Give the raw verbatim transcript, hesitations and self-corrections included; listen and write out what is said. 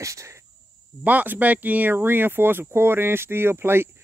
Box back in, reinforce a quarter inch steel plate.